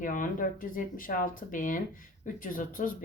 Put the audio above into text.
476.331.